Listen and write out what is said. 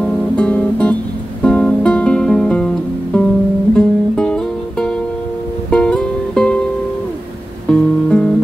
(no speech)